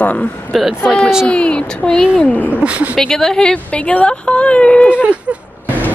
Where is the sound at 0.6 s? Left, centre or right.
Centre.